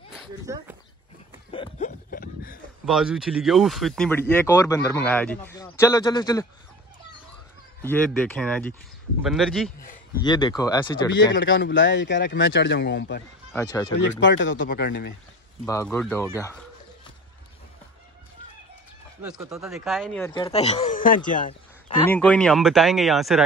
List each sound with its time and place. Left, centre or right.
0.1 s a sound: centre
1.5 s a sound: centre
2.8 s speech: centre
7.8 s speech: centre
10.2 s speech: centre
11.3 s speech: left
13.5 s speech: centre
13.9 s speech: left
15.6 s speech: centre
19.2 s speech: centre; by 21.9 s left
22.0 s speech: centre